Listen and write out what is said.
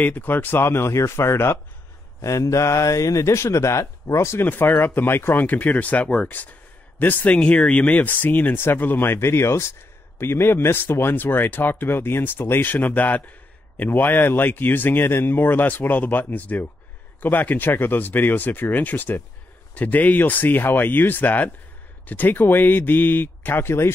The Clark Sawmill here fired up. And in addition to that, we're also going to fire up the Micron computer SetWorx. This thing here you may have seen in several of my videos, but you may have missed the ones where I talked about the installation of that and why I like using it and more or less what all the buttons do. Go back and check out those videos if you're interested. Today you'll see how I use that to take away the calculation.